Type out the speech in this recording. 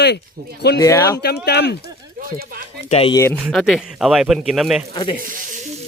ยคน เดี๋ยว จำจ ใจเย็น เอาติ เอาไว้เพิ่นกินน้ำเนี่ย เอาติ